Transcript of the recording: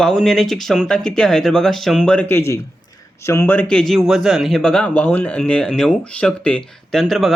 वाहून नेण्याची क्षमता किती आहे? तर बघा 100 kg, 100 kg वजन हे बघा वाहून नेऊ शकते. त्यानंतर बघा.